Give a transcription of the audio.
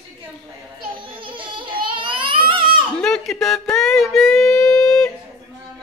Look at the baby!